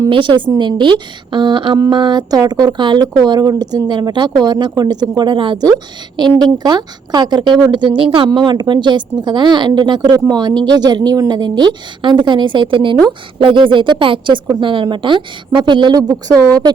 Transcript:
అమ్మే చేసిందండి. అమ్మ తోటకూర కాళ్ళు కూర వండుతుంది అనమాట. కూర నాకు వండుతుంది కూడా రాదు. అండ్ ఇంకా కాకరకాయ వండుతుంది. ఇంకా అమ్మ వంట పని చేస్తుంది కదా. అండ్ నాకు రేపు మార్నింగే జర్నీ ఉన్నదండి. అందుకనేసి అయితే నేను లగేజ్ అయితే ప్యాక్ చేసుకుంటున్నాను అనమాట. మా పిల్లలు బుక్స్.